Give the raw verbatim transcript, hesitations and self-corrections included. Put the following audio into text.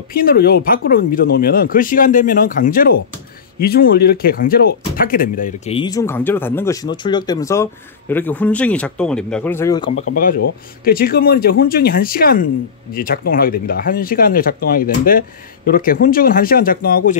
핀으로 요 밖으로 밀어 놓으면은 그 시간 되면은 강제로 이중을 이렇게 강제로 닫게 됩니다. 이렇게 이중 강제로 닫는 것 신호 출력되면서 이렇게 훈증이 작동을 됩니다. 그래서 여기 깜빡깜빡하죠. 지금은 이제 훈증이 한 시간 이제 작동을 하게 됩니다. 한 시간을 작동하게 되는데, 이렇게 훈증은 한 시간 작동하고 이제